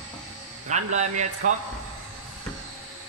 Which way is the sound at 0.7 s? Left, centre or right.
Right.